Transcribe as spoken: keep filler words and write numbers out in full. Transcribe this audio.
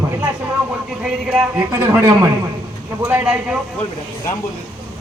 કેટલા સમયમાં બોલતી થઈ દીકરા? એક જ અઠવાડિયામાં મારી. ને બોલાઈ ડાયજો. બોલ બેટા, રામ બોલ.